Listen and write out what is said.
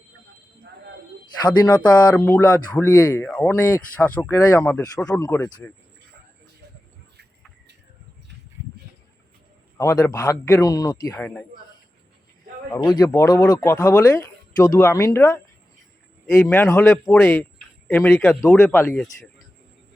স্বাধীনতার মূলা ঝুলিয়ে অনেক শাসকেরাই আমাদের শোষণ করেছে, আমাদের ভাগ্যের উন্নতি হয় নাই। আর ওই যে বড় বড় কথা বলে চদু আমিনরা এই ম্যানহোলে পড়ে আমেরিকা দৌড়ে পালিয়েছে।